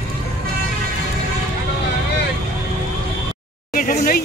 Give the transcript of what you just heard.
ସବୁ ନେଇ।